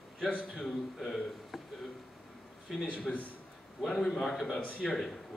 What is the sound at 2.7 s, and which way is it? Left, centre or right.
Speech, centre.